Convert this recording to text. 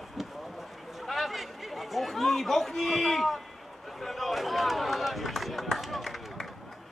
Bouchni, bouchni!